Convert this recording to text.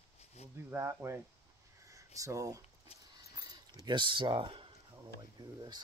We'll do that way. So I guess, how do I do this?